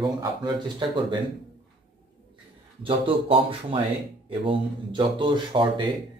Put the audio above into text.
এবং আপনারা চেষ্টা করবেন যত কম সময়ে এবং যত শর্টে।